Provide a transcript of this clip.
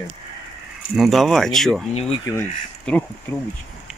Ну давай, чё? Не выкинуть трубочки.